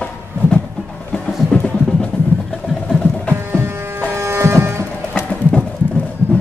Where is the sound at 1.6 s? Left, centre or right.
Centre.